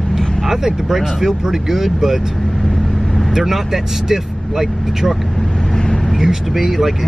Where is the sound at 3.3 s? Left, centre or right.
Centre.